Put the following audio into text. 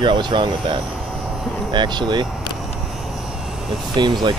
Out what's wrong with that. Actually, it seems like